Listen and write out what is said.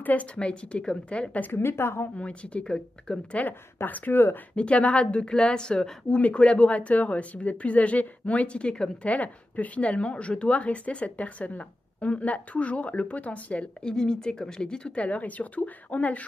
Test m'a étiqueté comme tel, parce que mes parents m'ont étiqueté comme tel, parce que mes camarades de classe ou mes collaborateurs, si vous êtes plus âgés, m'ont étiqueté comme tel, que finalement, je dois rester cette personne-là. On a toujours le potentiel illimité, comme je l'ai dit tout à l'heure, et surtout, on a le choix.